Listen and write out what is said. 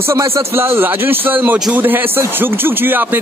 हमारे साथ फिलहाल राजन सर मौजूद है। सर, जुग जुग जी आपने।